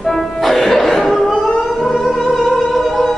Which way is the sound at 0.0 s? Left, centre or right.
Centre.